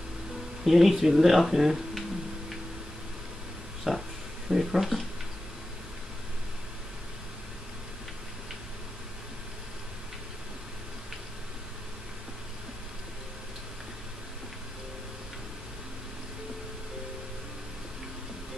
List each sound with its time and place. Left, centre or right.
0.7 s speech: centre
3.9 s a sound: centre
4.5 s speech: centre